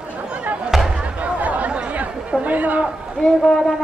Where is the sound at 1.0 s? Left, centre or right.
Right.